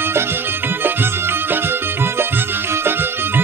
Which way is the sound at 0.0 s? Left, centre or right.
Right.